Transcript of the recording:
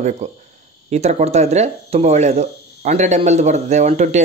ಬೇಕು. ಈ ಥರ ಕೊಡ್ತಾಯಿದ್ರೆ ತುಂಬ ಒಳ್ಳೆಯದು. 100 ml ಬರ್ತದೆ, 120.